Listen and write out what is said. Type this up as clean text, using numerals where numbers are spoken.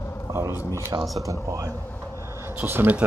A rozdmíchá se ten oheň. Co se mi teda